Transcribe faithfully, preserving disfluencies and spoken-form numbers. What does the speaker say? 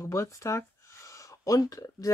Geburtstag. Und